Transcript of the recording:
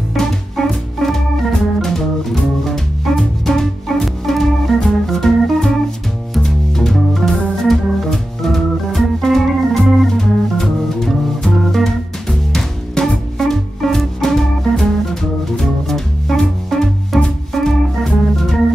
(no speech)